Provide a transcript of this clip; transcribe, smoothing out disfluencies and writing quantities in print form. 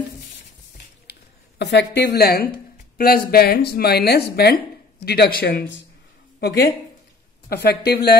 Effective length plus bends minus bend deductions. Okay, effective length.